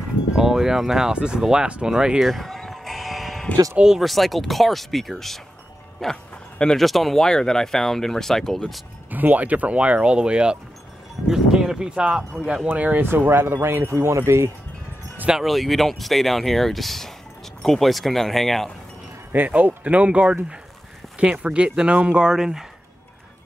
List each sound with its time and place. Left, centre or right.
0.4 s speech: centre
2.2 s music: centre
3.7 s speech: centre
4.0 s speech: centre
9.1 s speech: right
13.3 s speech: right
15.4 s speech: centre
19.3 s speech: right
22.3 s speech: centre